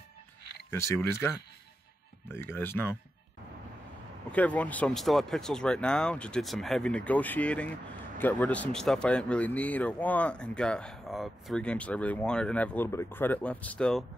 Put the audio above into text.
Gonna see what he's got. Let you guys know. Okay, everyone, so I'm still at Pixelz right now. Just did some heavy negotiating. Got rid of some stuff I didn't really need or want, and got 3 games that I really wanted, and I have a little bit of credit left still.